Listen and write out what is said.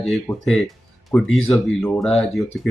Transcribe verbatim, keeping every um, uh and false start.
جے اوتھے کوئی ڈیزل دی لوڑ ہے، جے اوتھے۔